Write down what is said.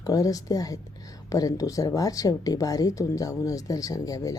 रस्ते आहेत, परंतु सर्वात शेवटी बारीतून जाऊनच दर्शन घ्यावे.